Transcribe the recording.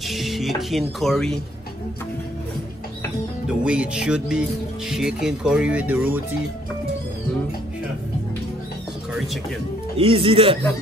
Chicken curry, the way it should be. Chicken curry with the roti. Curry chicken. Easy there.